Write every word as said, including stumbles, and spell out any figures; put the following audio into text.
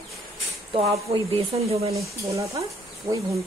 तो आप वही बेसन जो मैंने बोला था वही भून।